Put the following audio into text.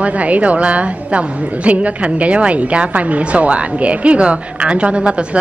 我就喺呢度啦，就唔拎個近嘅，因為而家塊面素顏嘅，跟住個眼妝都甩到七。